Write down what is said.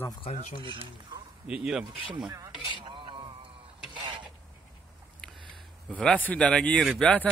Ира букшима. Здравствуйте, дорогие ребята.